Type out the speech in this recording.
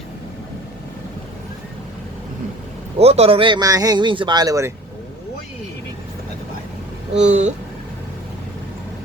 โอ้ตอนแรกมาแห้งวิ่งสบายเลยวะดิ โอ้ยวิ่งสบายสบาย เออ